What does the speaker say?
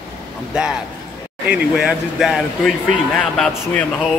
I'm diving. Anyway, I just dived 3 feet. Now I'm about to swim the whole